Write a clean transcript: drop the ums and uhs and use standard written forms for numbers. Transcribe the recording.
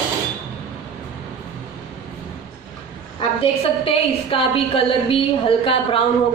आप देख सकते हैं इसका भी कलर भी हल्का ब्राउन हो।